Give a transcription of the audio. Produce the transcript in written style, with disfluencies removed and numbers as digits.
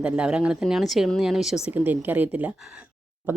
എല്ലാവരും അങ്ങനെ തന്നെയാണ് ചെയ്യണമെന്ന് ഞാൻ വിശ്വസിക്കുന്നത്, എനിക്കറിയത്തില്ല. അപ്പം.